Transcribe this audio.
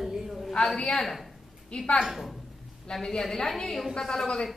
Adriana y Paco, la media del año y un catálogo de